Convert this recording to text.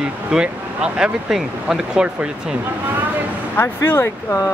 Doing everything on the court for your team? I feel like.